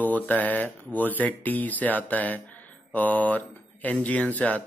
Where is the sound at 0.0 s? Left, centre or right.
Left.